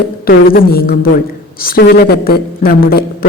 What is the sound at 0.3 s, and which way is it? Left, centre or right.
Speech, left.